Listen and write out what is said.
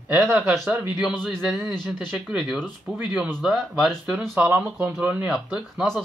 Evet arkadaşlar, videomuzu izlediğiniz için teşekkür ediyoruz. Bu videomuzda varistörün sağlamlık kontrolünü yaptık. Nasıl